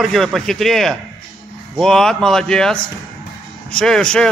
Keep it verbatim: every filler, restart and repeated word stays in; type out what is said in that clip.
Похитрее. Вот, молодец. Шею, шею.